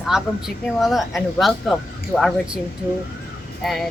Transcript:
Aagam Chikniwala and welcome to Arvachin 2. And